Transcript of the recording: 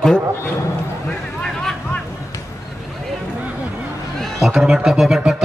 को आक्रमण का मोमेंट बनता।